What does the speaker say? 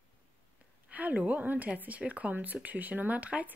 Hallo und herzlich willkommen zu Türchen Nummer 13.